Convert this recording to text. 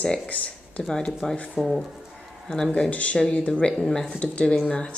6 divided by 4. And I'm going to show you the written method of doing that.